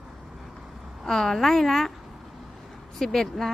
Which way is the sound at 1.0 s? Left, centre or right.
Centre.